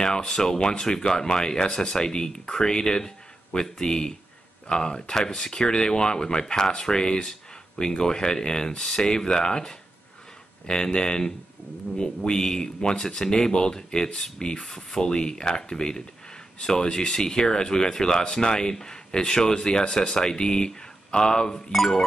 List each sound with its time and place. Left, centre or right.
0.0 s speech: left
21.7 s speech: centre